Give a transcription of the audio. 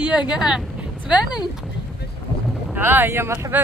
يا كاع تباني. ها هي مرحبا.